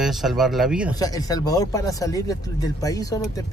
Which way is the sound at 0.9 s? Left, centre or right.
Centre.